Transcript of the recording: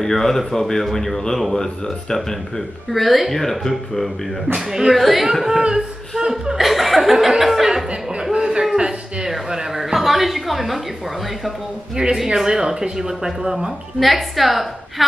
Your other phobia when you were little was stepping in poop. Really? You had a poop phobia. Really? Stepped in poo-poos or touched it or whatever. How long did you call me monkey for? Only a couple You're just you're little because you look like a little monkey. Next up, how